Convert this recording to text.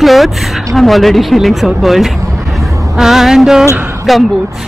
Clothes, I'm already feeling so cold. And gumboots.